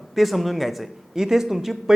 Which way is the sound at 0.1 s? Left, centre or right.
Centre.